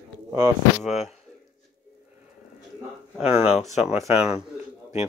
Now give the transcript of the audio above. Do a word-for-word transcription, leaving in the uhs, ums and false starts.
Off of, uh, I don't know, something I found in the